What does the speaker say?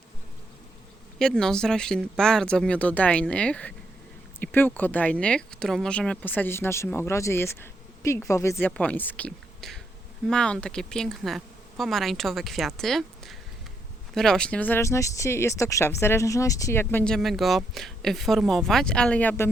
Jedną z roślin bardzo miododajnych i pyłkodajnych, którą możemy posadzić w naszym ogrodzie, jest pigwowiec japoński. Ma on takie piękne pomarańczowe kwiaty. Rośnie w zależności, jest to krzew, w zależności jak będziemy go formować, ale ja bym